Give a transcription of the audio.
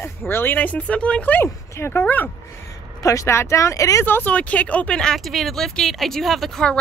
Really nice and simple and clean. Can't go wrong. Push that down. It is also a kick open activated liftgate. I do have the car